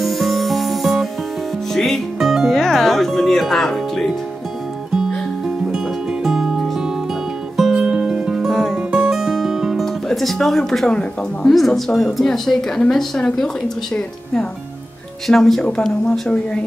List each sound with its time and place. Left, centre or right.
0.0 s music: centre
2.1 s music: centre
2.5 s music: centre
6.2 s music: centre
8.4 s music: centre
8.7 s music: centre
10.0 s a woman's voice: centre
10.9 s speech: centre
11.5 s a woman's voice: centre
15.2 s a woman's voice: centre